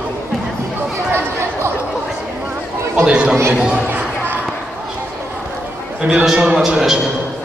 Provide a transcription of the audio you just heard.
Podejdź do mnie. Wybierasz orła czy reszkę?